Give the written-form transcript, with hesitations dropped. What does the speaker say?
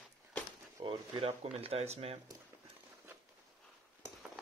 और फिर आपको मिलता है इसमें।